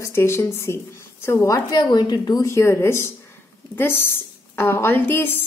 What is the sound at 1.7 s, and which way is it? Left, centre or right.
Speech, left.